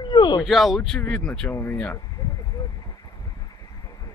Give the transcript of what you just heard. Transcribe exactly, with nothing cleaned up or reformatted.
У тебя лучше видно, чем у меня.